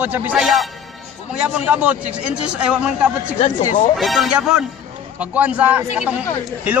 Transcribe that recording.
Sa Bisaya. Wa man gyapon kabot 6 inches ay wa man kabot 6 inches. Putol gyapon. Pagkuan sa katong.